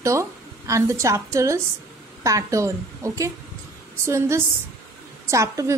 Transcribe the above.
And the chapter is pattern. Okay, so in this chapter we